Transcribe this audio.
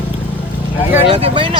બન્યા.